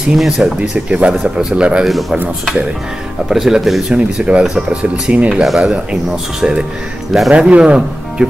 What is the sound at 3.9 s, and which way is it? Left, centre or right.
Speech, centre.